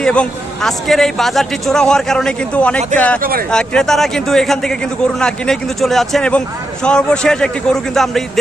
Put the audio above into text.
এবং আজকের এই বাজারটি চোরা হওয়ার কারণে কিন্তু অনেক ক্রেতারা কিন্তু এখান থেকে কিন্তু গরু না কিনে কিন্তু চলে যাচ্ছেন। এবং সর্বশেষ একটি গরু কিন্তু আমরা।